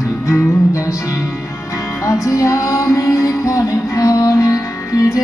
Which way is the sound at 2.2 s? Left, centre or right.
Left.